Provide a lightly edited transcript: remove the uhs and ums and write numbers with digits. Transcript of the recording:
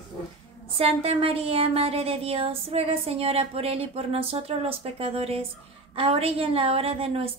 Santa María, Madre de Dios, ruega Señora por él y por nosotros los pecadores, ahora y en la hora de nuestra